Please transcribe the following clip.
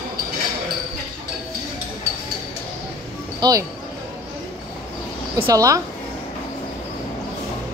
Oi. O celular?